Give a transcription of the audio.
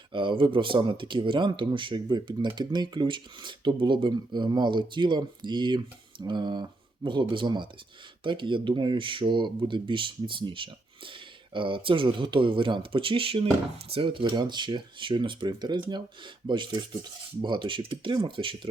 Вибрав саме такий варіант, тому що якби під накидний ключ, то було б мало тіла і могло би зламатись. Так, я думаю, що буде більш міцніше. Це вже от готовий варіант почищений, це от варіант ще щойно з принтера зняв. Бачите, ось тут багато ще підтримок, це ще треба.